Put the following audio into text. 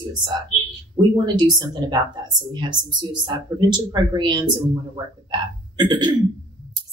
Suicide. We want to do something about that. So we have some suicide prevention programs and we want to work with that.